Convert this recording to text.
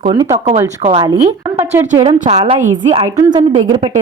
తొక్క వలుచుకోవాలి. పచ్చడి చేయడం చాలా ఈజీ. ఐటమ్స్ అన్ని దగ్గర.